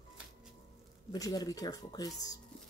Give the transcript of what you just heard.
But you got to be careful because